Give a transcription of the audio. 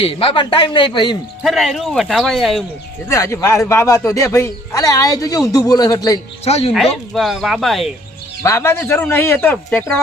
મારા પાસે ટાઈમ નહીં ભાઈ એમ. રાયરું વટાવાય આવ્યો હું. એટલે હજી વાર બાબા તો દે ભાઈ. અરે આ જોજે ઊંધું બોલે છે એટલે. સાજુ. આય બાબા એ. બાબાની જરૂર નહીં, એ તો ટ્રેક્ટર.